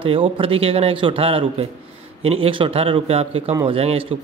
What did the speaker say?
तो ये ऑफर दिखेगा ना 118 रुपये, यानी 118 रुपये आपके कम हो जाएंगे इसके ऊपर।